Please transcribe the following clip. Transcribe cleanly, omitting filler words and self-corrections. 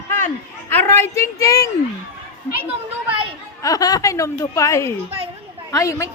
านอร่อยจริง ไอ้หนุ่มดูไบ ๆเอ้ยนมดูไป ดูไบดูไบ เอาอีกไหม?